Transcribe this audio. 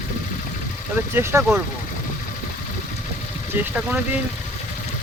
তবে চেষ্টা করব। চেষ্টা কোনো দিন।